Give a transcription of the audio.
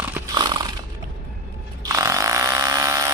(no speech)